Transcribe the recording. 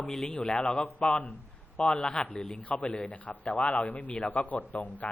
มีลิงก์อยู่แล้วเราก็ป้อนรหัสหรือลิงก์เข้าไปเลยนะครับ แต่ว่าเรายังไม่มีเราก็กดตรงการ